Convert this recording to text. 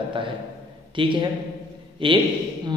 जाता है। ठीक है, एक।